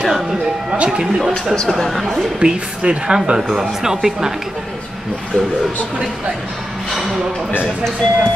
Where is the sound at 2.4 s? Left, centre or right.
Right.